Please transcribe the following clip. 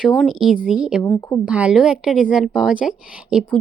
ভীষণ ইজি এবং খুব ভালো একটা রেজাল্ট পাওয়া যায়। এই।